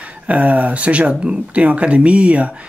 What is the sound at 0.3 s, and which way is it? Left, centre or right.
Speech, right.